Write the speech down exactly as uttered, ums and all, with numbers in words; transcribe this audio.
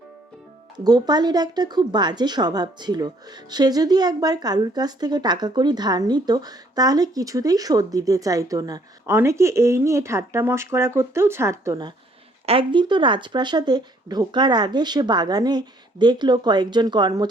গোপালের একটা খুব বাজে স্বভাব ছিল। সে যদি একবার কারুর কাছ থেকে টাকা কড়ি ধার নিত, তাহলে কিছুতেই শোধ দিতে চাইতো না। অনেকে এই নিয়ে ঠাট্টা মশকরা করতেও ছাড়তো না। একদিন তো রাজপ্রাসাদে ঢোকার আগে সে বাগানে দেখলো কয়েকজন কর্মচারী।